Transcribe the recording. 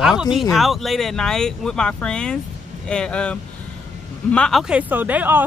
I would be out late at night with my friends, and so they all